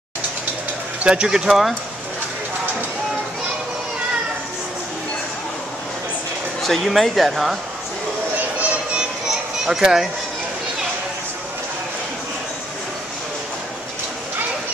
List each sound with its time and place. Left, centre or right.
1.0 s speech: centre
1.5 s speech: centre
6.6 s speech: centre
8.9 s children playing: centre